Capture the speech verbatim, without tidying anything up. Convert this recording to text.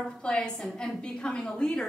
Workplace and, and becoming a leader.